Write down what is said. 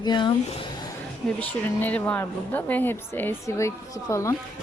Vegan bebiş ürünleri var burada ve hepsi LC Waikiki falan.